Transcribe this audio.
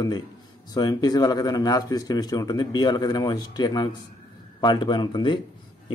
So MPC వాళ్ళకైతే maths, physics, chemistry ఉంటుంది. B వాళ్ళకైతేనేమో history, economics, polity పైన ఉంటుంది.